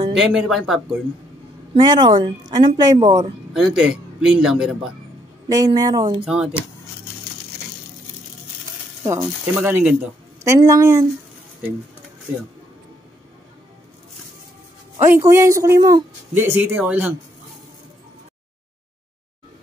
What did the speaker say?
Te, meron pa kayong popcorn? Meron. Anong flavor? Ano te? Plain lang, meron pa. Plain meron. Saan nga te? Ito. Te, magkano yung ganito? 10 lang yan. 10. Te, oh. Oy, kuya, yung sukli mo. Hindi, sige te, okay lang.